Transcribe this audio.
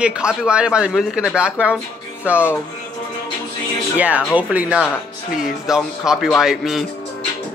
Get copyrighted by the music in the background, so yeah, hopefully not. Please don't copyright me.